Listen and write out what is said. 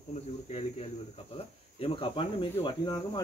ඔක්කොම සිවුරු කෑලි කෑලි වලට කපලා එහෙම කපන්නේ මේකේ වටිනාකම.